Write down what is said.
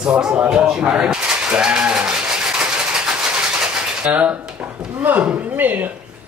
Mamma mia.